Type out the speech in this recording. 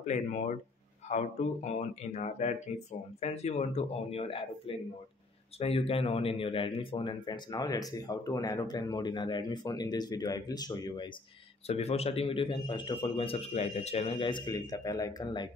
Aeroplane mode, how to on in a Redmi phone. Friends, you want to on your aeroplane mode, so you can on in your Redmi phone. And friends, now let's see how to on aeroplane mode in a Redmi phone. In this video I will show you guys. So before starting video, friends, first of all go and subscribe the channel guys, click the bell icon, like.